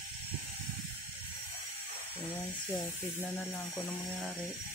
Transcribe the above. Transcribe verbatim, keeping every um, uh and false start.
Ayan siya. Tignan na lang kung anong mangyari.